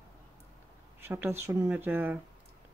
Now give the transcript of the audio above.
Ich habe das schon mit der